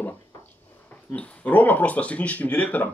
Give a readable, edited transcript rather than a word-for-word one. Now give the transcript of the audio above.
Рома просто с техническим директором.